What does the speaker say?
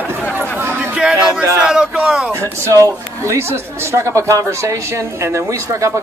You can't overshadow Carl. So Lisa struck up a conversation, and then we struck up a